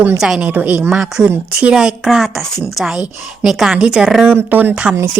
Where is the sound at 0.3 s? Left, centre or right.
Right.